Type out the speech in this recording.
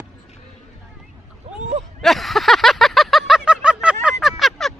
Oh.